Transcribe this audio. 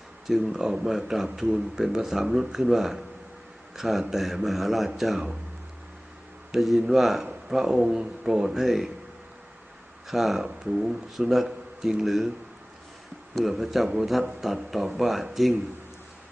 จึงออกมากราบทูลเป็นภาษามนุษย์ขึ้นว่า ข้าแต่มหาราชเจ้า ได้ยินว่าพระองค์โปรดให้ ฆ่าฝูงสุนัขจริงหรือ เมื่อพระเจ้าพรหมทัตตรัสตอบว่าจริง